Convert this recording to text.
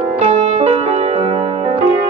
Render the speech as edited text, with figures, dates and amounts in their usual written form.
(no speech)